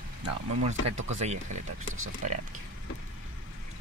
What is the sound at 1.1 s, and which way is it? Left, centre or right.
Speech, centre.